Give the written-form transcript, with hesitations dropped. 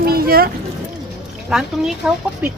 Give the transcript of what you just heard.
มีเยอะ ร้านตรงนี้เขาก็ปิด